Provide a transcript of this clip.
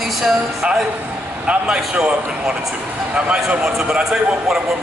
These shows? I might show up in one or two. I might show up in one or two, but I tell you what.